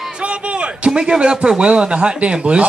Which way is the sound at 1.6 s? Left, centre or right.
Right.